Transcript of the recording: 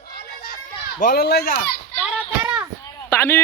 বল লাই যা। Tamim.